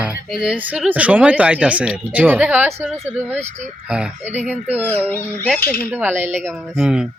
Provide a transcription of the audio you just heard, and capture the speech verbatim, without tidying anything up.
এই যে শুরু শুরু সময় তো আইতাছে, বুঝছো? এই যে দেখো শুরু শুরু মরিচটি, হ্যাঁ। এটা কিন্তু উম, দেখতে কিন্তু ভালোই লাগে আমার কাছে। হুম।